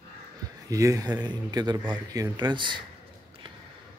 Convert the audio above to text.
ये है इनके दरबार की एंट्रेंस।